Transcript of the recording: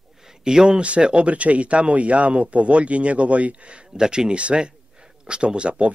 I on se obrće i tamo i jamo po volji njegovoj da čini sve što mu zapovijeda.